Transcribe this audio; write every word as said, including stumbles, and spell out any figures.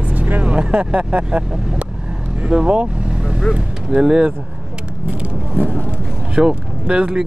Se inscreve lá. Tudo bom? Tranquilo? Beleza. Show. Desliga.